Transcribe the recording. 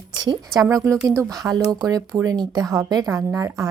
চামড়াগুলো কিন্তু ভালো করে পুড়ে নিতে হবে রান্নার।